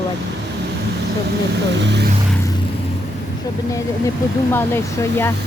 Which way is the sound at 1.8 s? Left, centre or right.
Right.